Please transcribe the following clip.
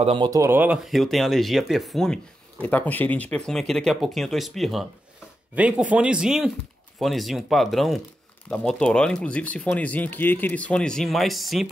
Da Motorola, eu tenho alergia a perfume. Ele tá com cheirinho de perfume aqui, daqui a pouquinho eu tô espirrando. Vem com o fonezinho, fonezinho padrão da Motorola. Inclusive esse fonezinho aqui é aqueles fonezinhos mais simples.